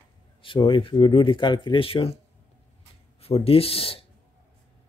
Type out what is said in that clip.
So if you do the calculation for this,